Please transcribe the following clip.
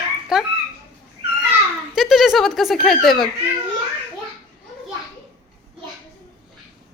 का ते तुझ्यासोबत कसं खेळतोय बघ.